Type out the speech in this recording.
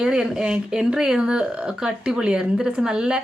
Entry ചെയ്യുന്നത് ഒക്കെ അടിപൊളിയായിരുന്നു. എന്ത് രസം, നല്ല.